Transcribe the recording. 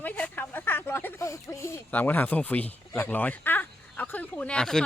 ไม่ใช่ทำกระถางร้อยส่งฟรี ตามกระถางส่งฟรีหลักร้อย อ่ะเอาขึ้นภูแน่ อ่ะขึ้น